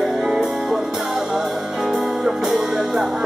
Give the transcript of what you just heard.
Importaba, yo pude dar.